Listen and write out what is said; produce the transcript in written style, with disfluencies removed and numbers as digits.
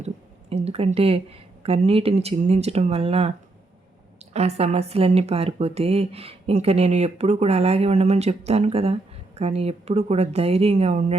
ఎందుకంటే కన్నీటిని చిందించడం వలన ఆ సమస్యలన్నీ పారిపోతే ఇంకా నేను ఎప్పుడూ కూడా అలాగే ఉండమని చెప్తాను కదా. కానీ ఎప్పుడు కూడా ధైర్యంగా ఉండండి.